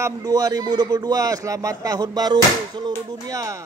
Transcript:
2022. Selamat tahun baru seluruh dunia.